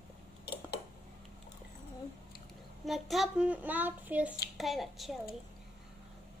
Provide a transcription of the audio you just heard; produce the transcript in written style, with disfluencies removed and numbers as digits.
My top mouth feels kind of chilly.